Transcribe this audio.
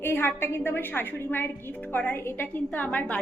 এই হারটা কিন্তু আমার শাশুড়ি মায়ের গিফট করা, এটা কিন্তু আমার।